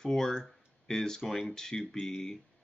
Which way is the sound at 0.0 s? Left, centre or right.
Centre.